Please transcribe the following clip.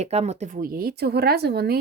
Яка мотивує. І цього разу вони